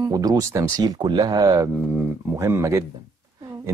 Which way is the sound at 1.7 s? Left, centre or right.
Right.